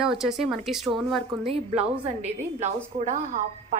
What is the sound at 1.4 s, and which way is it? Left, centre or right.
A woman's voice, right.